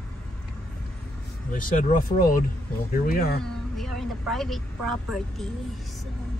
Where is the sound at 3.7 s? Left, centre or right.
Centre.